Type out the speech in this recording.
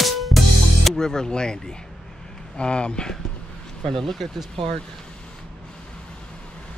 River Landing. From the look at this park,